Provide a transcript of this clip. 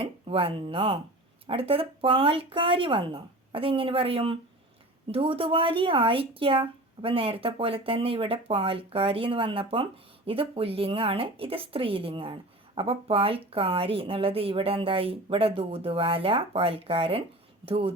വന്നോ. അടുത്തത് പാൽക്കാരി വന്നോ. അതെങ്ങനെ പറയും? ദൂതുവാലി ആയിക്ക. അപ്പം നേരത്തെ പോലെ തന്നെ ഇവിടെ പാൽക്കാരി എന്ന് വന്നപ്പം ഇത് പുല്ലിംഗാണ്, ഇത് സ്ത്രീലിംഗാണ്. അപ്പോൾ പാൽക്കാരി എന്നുള്ളത് ഇവിടെ എന്തായി? ഇവിടെ ദൂതുവാല പാൽക്കാരൻ,